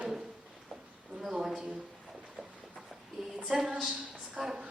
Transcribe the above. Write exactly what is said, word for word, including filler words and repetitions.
В мелодію. І це наш скарб.